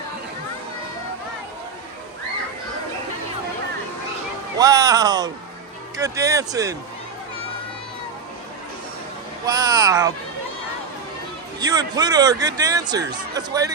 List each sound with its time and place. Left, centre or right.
4.6 s speech: centre
9.5 s speech: centre
11.6 s speech: centre